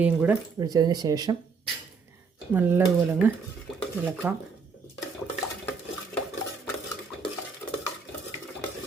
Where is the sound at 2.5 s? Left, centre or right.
Centre.